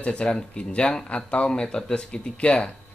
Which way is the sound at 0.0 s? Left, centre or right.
Left.